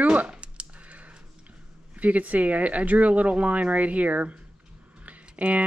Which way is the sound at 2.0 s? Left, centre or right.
Right.